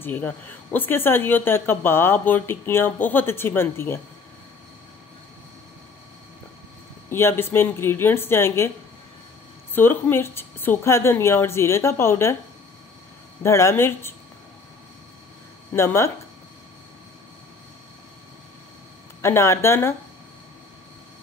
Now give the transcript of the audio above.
लीजिएगा। उसके साथ ये होता है कबाब और टिक्कियाँ बहुत अच्छी बनती हैं। ये अब इसमें इंग्रेडिएंट्स जाएंगे, सुर्ख मिर्च, सूखा धनिया और ज़ीरे का पाउडर, धड़ा मिर्च, नमक, अनारदाना।